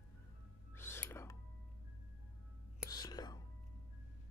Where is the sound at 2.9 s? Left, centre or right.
Centre.